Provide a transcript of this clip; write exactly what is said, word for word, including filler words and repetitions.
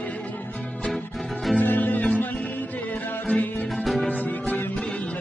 चले मन तेरा भी किसी के मिलन।